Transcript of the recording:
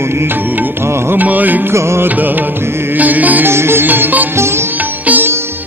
বন্ধু আমায় কাঁদালে।